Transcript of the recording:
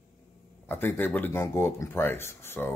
I think they're really gonna go up in price. So